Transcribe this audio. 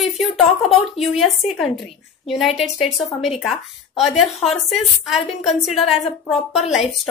If you talk about USA country, United States of America, their horses are being considered as a proper livestock.